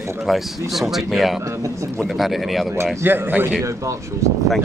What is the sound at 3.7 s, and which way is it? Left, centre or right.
Speech, right.